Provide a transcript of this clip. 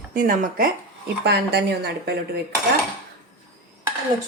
ഇനി നമുക്ക് ഈ പാൻ തന്നെ ഒന്ന് അടുപ്പിലോട്ട് വെക്കുക. ഒന്ന്.